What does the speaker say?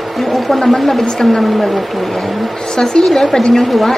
Yung upo naman, mabilis lang naman maluto yan. Sa sili, pwede nyo hiwain.